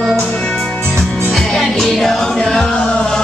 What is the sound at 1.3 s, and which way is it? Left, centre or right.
Music, centre.